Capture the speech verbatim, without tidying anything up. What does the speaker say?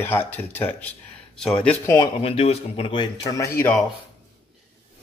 Hot to the touch. So at this point, what I'm gonna do is I'm gonna go ahead and turn my heat off.